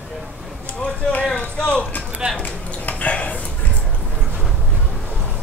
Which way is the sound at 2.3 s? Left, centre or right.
Left.